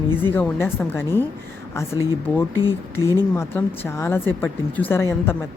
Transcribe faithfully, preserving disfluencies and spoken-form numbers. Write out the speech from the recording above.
ఈజీగా వండేస్తాం, కానీ అసలు ఈ బోటి క్లీనింగ్ మాత్రం చాలాసేపు పట్టింది. చూసారా ఎంత మెత్త.